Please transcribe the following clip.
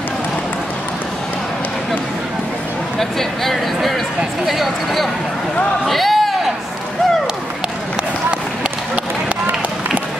That's it. There it is. There it is. Let's get the heel. Let's get the heel. Yes! Woo!